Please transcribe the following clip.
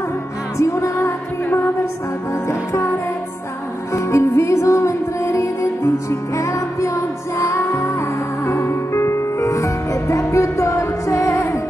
Di una lacrima versata ti accarezza il viso mentre ridi e dici che è la pioggia ed è più dolce.